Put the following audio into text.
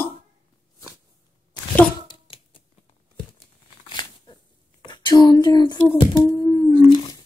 200.